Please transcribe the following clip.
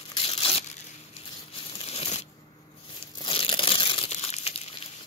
(no speech)